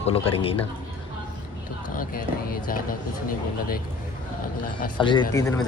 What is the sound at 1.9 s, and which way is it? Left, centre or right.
Speech, left.